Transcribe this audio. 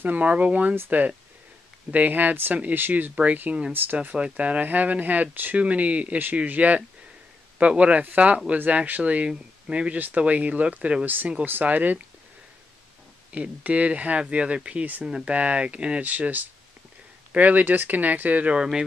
The Marvel ones that they had some issues breaking and stuff like that. I haven't had too many issues yet, but what I thought was actually maybe just the way he looked, that it was single-sided. It did have the other piece in the bag, and it's just barely disconnected, or maybe